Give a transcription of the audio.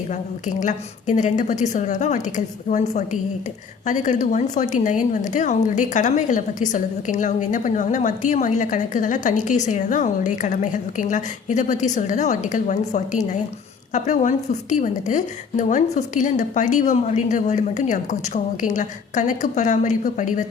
செய்வாங்க, ஓகேங்களா? இந்த ரெண்டை பற்றி சொல்கிறது ஆர்டிகல் 148. அதுக்கடுத்து 149 வந்துட்டு அவங்களுடைய கடமைகளை பற்றி சொல்லுது, ஓகேங்களா? அவங்க என்ன பண்ணுவாங்கன்னா மத்திய மாநில கணக்குகளை தணிக்கை செய்கிறது தான் அவங்களுடைய கடமைகள், ஓகேங்களா? இதை பற்றி சொல்கிறது ஆர்டிகல் 149. அப்புறம் 150 வந்துட்டு இந்த 150ல் இந்த படிவம் அப்படின்ற வேர்டு மட்டும் ஞாபகம் வச்சுக்கோங்க, ஓகேங்களா? கணக்கு பராமரிப்பு படிவத்தை.